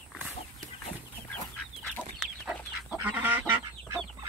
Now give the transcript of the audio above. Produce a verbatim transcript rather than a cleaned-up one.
(no speech)